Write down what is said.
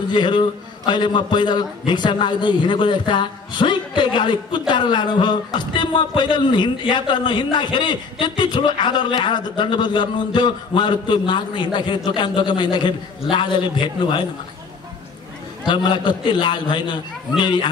गुरुजीहरू अहिले म पैदल भिक्षा माग्दै हिँडेको देख्दा सुइक्कै गाडी कुदाएर लानुभयो। अस्ति म पैदल यात्रा नहिँड्दाखेरि त्यति ठुलो आदरले आएर दण्डवत गर्नुहुन्थ्यो। उहाँहरू त्यो माग्न हिँड्दाखेरि दोकान दोकानमा हिँड्दाखेरि लाजले भेट्नु भएन मलाई। तर मलाई कति लाज भएन मेरी।